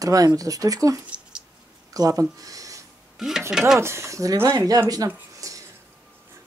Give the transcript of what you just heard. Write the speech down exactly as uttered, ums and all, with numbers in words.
Открываем вот эту штучку, клапан. И сюда вот заливаем. Я обычно